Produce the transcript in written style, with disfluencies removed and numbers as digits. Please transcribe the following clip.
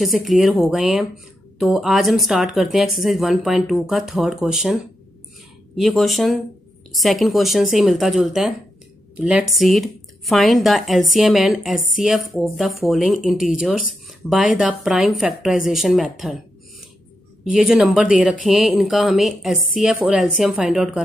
से क्लियर हो गए हैं। तो आज हम स्टार्ट करते हैं एक्सरसाइज 1.2 का थर्ड क्वेश्चन। ये question second question से ही मिलता जुलता है। Let's read. Find the LCM and HCF of the following integers by the prime factorization method. ये जो नंबर दे रखे हैं इनका हमें HCF और LCM find out करना।